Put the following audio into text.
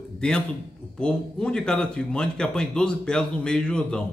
Dentro do povo, um de cada tribo, mande que apanhe 12 pedras no meio do Jordão.